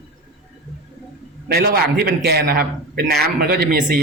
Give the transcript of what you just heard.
ในระหว่างที่เป็นแกนนะครับ เป็นน้ำมันก็จะมี C